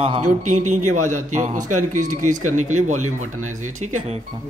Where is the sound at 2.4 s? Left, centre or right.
Right.